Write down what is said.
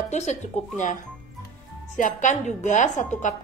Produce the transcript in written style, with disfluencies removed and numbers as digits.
Batu secukupnya. Siapkan juga 1 cup.